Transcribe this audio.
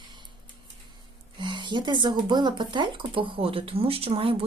Я десь загубила петельку, по ходу, тому що має бути.